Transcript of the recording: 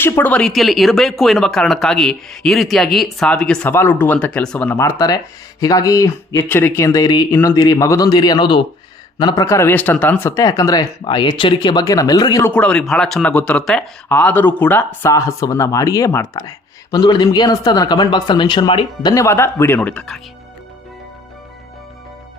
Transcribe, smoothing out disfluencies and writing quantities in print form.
ಪಡುವ ರೀತಿಯಲ್ಲಿ ಇರಬೇಕು ಎನ್ನುವ ಕಾರಣಕ್ಕಾಗಿ ಈ ರೀತಿಯಾಗಿ ಸಾವಿಗೆ ಸವಾಲೊಡ್ಡುವಂಥ ಕೆಲಸವನ್ನು ಮಾಡ್ತಾರೆ. ಹೀಗಾಗಿ ಎಚ್ಚರಿಕೆಯಿಂದ ಇರಿ, ಇನ್ನೊಂದಿರಿ, ಮಗದೊಂದಿರಿ ಅನ್ನೋದು ನನ್ನ ಪ್ರಕಾರ ವೇಸ್ಟ್ ಅಂತ ಅನ್ಸುತ್ತೆ. ಯಾಕಂದರೆ ಆ ಎಚ್ಚರಿಕೆ ಬಗ್ಗೆ ನಮ್ಮೆಲ್ಲರಿಗೂ ಕೂಡ ಅವ್ರಿಗೆ ಬಹಳ ಚೆನ್ನಾಗಿ ಗೊತ್ತಿರುತ್ತೆ. ಆದರೂ ಕೂಡ ಸಾಹಸವನ್ನು ಮಾಡಿಯೇ ಮಾಡ್ತಾರೆ. ಬಂಧುಗಳು, ನಿಮ್ಗೆ ಏನಿಸುತ್ತೆ ಅದನ್ನು ಕಮೆಂಟ್ ಬಾಕ್ಸಲ್ಲಿ ಮೆನ್ಷನ್ ಮಾಡಿ. ಧನ್ಯವಾದ ವಿಡಿಯೋ ನೋಡಿದ್ದಕ್ಕಾಗಿ.